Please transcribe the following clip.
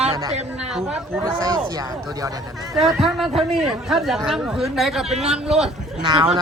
นั่นน่ะ ผู้มันใส่เสื้อตัวเดียวนั่นน่ะ แต่ทั้งนั้นทั้งนี้ท่านอยากนั่งผืนไหนก็เป็นนั่งโลด หนาวแล้ว